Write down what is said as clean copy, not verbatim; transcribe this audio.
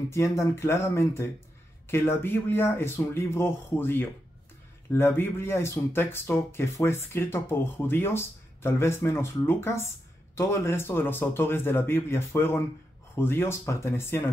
Entiendan claramente que la Biblia es un libro judío. La Biblia es un texto que fue escrito por judíos, tal vez menos Lucas. Todo el resto de los autores de la Biblia fueron judíos, pertenecían al